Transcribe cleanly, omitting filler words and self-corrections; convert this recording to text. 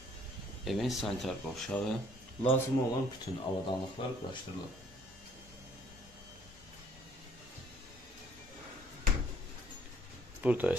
Evin sanitar qovşağı, lazım olan bütün avadanlıqlar quraşdırılıb. Burada.